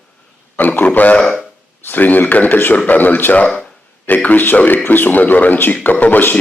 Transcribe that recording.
आणि कृपया श्री निलकंठेश्वर पॅनलच्या 21च्या 21 उमेदवारांची कपबशी.